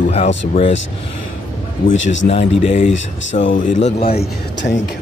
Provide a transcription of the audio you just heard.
House arrest, which is 90 days. So it looked like Tank.